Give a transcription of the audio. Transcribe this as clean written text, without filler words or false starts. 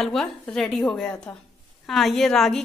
हलवा ready हो गया था। हाँ, ये रागी।